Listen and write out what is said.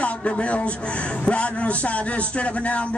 The bills riding on the side, just straight up and down.